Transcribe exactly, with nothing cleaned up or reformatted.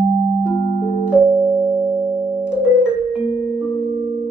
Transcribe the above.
(no speech)